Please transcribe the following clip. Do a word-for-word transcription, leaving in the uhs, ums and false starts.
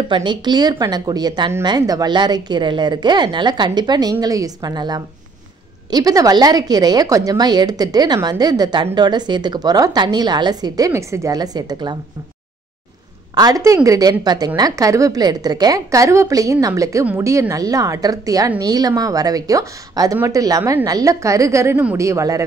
பண்ணி கிளியர் பண்ணக்கூடிய தன்மை இந்த வல்லாரைக்கீரையில் இருக்குது. அதனால் கண்டிப்பாக நீங்களும் யூஸ் பண்ணலாம். இப்போ இந்த வல்லாரைக்கீரையை கொஞ்சமாக எடுத்துட்டு நம்ம வந்து இந்த தண்டோடு சேர்த்துக்க போகிறோம். தண்ணியில் அலசிட்டு மிக்ஸி ஜாரில் சேர்த்துக்கலாம். அடுத்த இன்க்ரீடியன்ட் பார்த்திங்கன்னா கருவேப்பிலை எடுத்திருக்கேன். கருவேப்பிலையும் நம்மளுக்கு முடியை நல்லா அடர்த்தியாக நீளமாக வர வைக்கும். அது மட்டும் இல்லாமல் நல்ல கருகருன்னு முடியை வளர